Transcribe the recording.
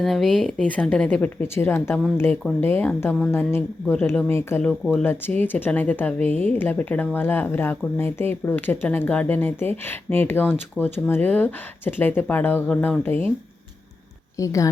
అవి రీసెంట్గా అయితే పెట్టించారు. అంతకుముందు లేకుండే. అంతకుముందు అన్ని గొర్రెలు, మేకలు, కోళ్ళు వచ్చి చెట్లను అయితే తవ్వేయి. ఇలా పెట్టడం వల్ల అవి రాకుండా అయితే ఇప్పుడు చెట్లను గార్డెన్ అయితే నీట్గా ఉంచుకోవచ్చు. మరియు చెట్లు అయితే పాడవకుండా ఉంటాయి. ఈ.